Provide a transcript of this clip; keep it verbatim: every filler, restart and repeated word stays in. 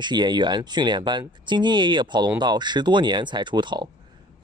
视演员训练班，兢兢业业跑龙道十多年才出头。